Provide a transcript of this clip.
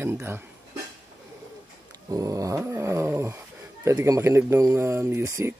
Ganda. Wow. Pwede ka makinig ng music.